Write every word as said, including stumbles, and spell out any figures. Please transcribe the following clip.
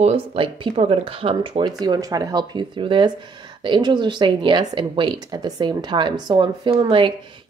Like people are gonna come towards you and try to help you through this. The angels are saying yes and wait at the same time. So I'm feeling like